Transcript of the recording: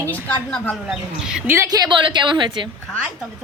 জিনিস কাট না ভালো লাগে না। দিদা খেয়ে বলো কেমন হয়েছে। খাই তবে।